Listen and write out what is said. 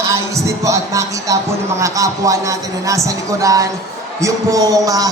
Ayos din po at makita po ng mga kapwa natin na nasa likuran yung pong